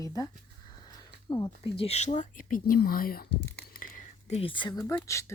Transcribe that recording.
Да? Ну, от підійшла і піднімаю. Дивіться, ви бачите?